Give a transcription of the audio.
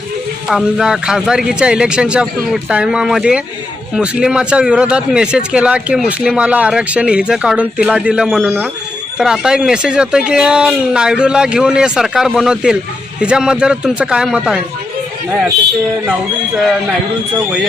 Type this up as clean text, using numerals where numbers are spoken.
आमदार खासदारकीच्या इलेक्शनच्या टायमामध्ये मुस्लिमाच्या विरोधात मेसेज केला की मुस्लिमाला आरक्षण हिचं काढून तिला दिलं म्हणून. तर आता एक मेसेज येतो की नायडूला घेऊन हे सरकार बनवतील, हिच्यामध्ये तुमचं काय मत आहे? नाही, आता ते नायडूंचं वैयक्तिक.